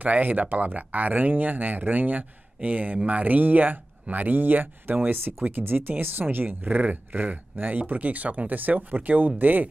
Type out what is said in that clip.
R da palavra aranha, né? Aranha, Maria, Maria. Então esse quick D tem esse som de r, r, né? E por que isso aconteceu? Porque o D